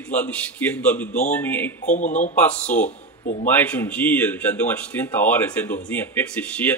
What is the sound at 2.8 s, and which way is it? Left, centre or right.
Speech, left.